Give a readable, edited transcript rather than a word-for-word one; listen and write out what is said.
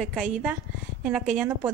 Recaída en la que ya no podía.